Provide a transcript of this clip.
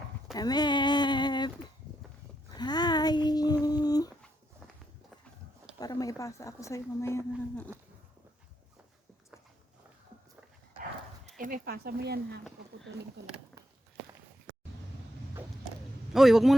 Emep! Hi! Para maipasa ako sa'yo mamaya. Eh, may pasa mo yan ha. Puputulin ko na. Uy, wag mo.